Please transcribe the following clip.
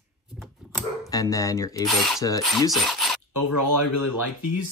And then you're able to use it. Overall, I really like these.